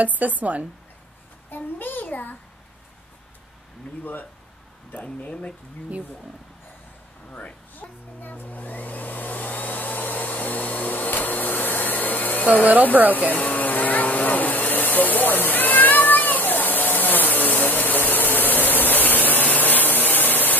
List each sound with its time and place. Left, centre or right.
0.0 s a woman's voice: right
1.5 s a child's voice: left
4.0 s a child's voice: left
4.9 s speech: left
7.3 s speech: left
8.2 s vacuum cleaner: left
13.1 s a sound: left